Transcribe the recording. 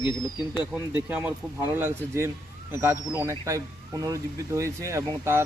গিয়েছিল, কিন্তু এখন দেখে আমার খুব ভালো লাগছে যে গাছগুলো অনেকটাই পুনরুজ্জীবিত হয়েছে এবং তার।